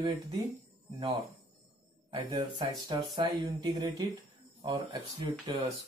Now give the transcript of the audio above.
The norm, either psi star psi you integrate it or absolute.